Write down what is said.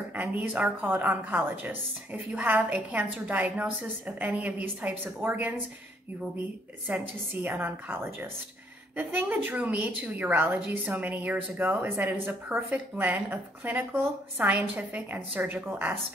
And these are called oncologists. If you have a cancer diagnosis of any of these types of organs, you will be sent to see an oncologist. The thing that drew me to urology so many years ago is that it is a perfect blend of clinical, scientific, and surgical aspects.